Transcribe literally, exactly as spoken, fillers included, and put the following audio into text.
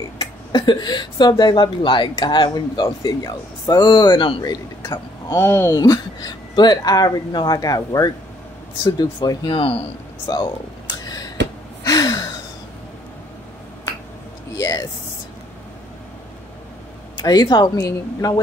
Some days I be like, God, when you gonna send your son? I'm ready to come home. But I already know I got work to do for him. So, yes. He told me, you know what?